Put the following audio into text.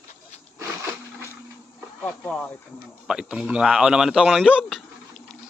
Papa, ito mo. Pa itong nakaw naman ito ng jog.